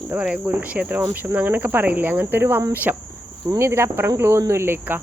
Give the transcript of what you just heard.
എന്താ പറയുക, ഗുരുക്ഷേത്ര വംശം അങ്ങനെയൊക്കെ പറയില്ലേ, അങ്ങനത്തെ ഒരു വംശം. ഇനി ഇതിലപ്പുറം ക്ലൂ ഒന്നുമില്ലേക്കാ.